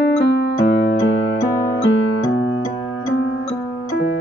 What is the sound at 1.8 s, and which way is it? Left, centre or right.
Music, left.